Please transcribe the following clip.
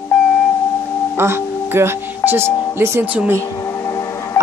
Girl, just listen to me.